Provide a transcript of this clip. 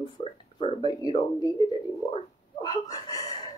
Forever, but you don't need it anymore. Oh.